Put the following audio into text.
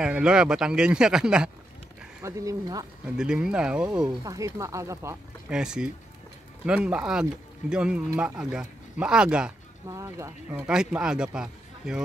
Allora, Batangueña ka na. Madilim na. Madilim na, oo. Kahit maaga pa. Eh si. Non maaga. Hindi on maaga. Maaga. Maaga. Oh, kahit maaga pa.